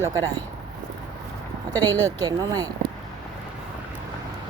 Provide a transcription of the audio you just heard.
แล้วก็ได้ เฮาจะได้เลิกแกงหน่อไม้